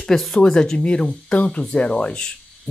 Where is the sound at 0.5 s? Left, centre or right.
Centre.